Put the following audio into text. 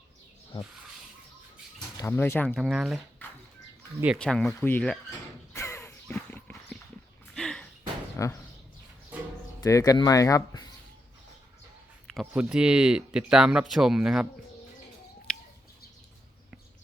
ครับ ทำเลยช่างทำงานเลย เรียกช่างมาคุยอีกแล้ว อ่ะ เจอกันใหม่ครับ ขอบคุณที่ติดตามรับชมนะครับ